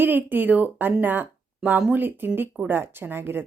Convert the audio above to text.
ಈ ರೀತಿ ಇದು ಅನ್ನ ಮಾಮೂಲಿ ತಿಂಡಿ ಕೂಡ ಚೆನ್ನಾಗಿರುತ್ತೆ.